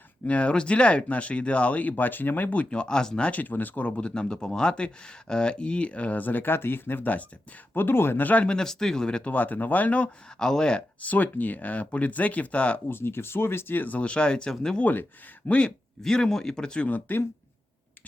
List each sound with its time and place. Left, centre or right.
0.3 s speech: left
3.2 s speech: left
7.7 s speech: left
8.4 s speech: centre
9.3 s speech: left
10.3 s speech: centre
11.0 s speech: left
12.9 s speech: left; by 14.5 s centre
14.8 s speech: left
16.0 s speech: centre
16.8 s speech: left